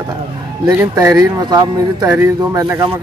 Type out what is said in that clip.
था, लेकिन तहरीर में साहब मेरी तहरीर दो, मैंने कहा मैं।